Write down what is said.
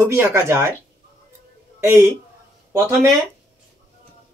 ছবি আঁকা যায়। এই প্রথমে।